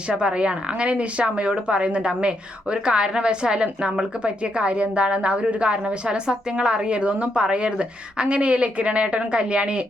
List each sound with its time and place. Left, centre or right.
0.1 s speech: right